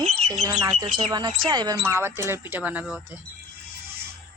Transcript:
সেই জন্য নারকেল ছাই বানাচ্ছে। আর এবার মা আবার তেলের পিঠে বানাবে ওতে।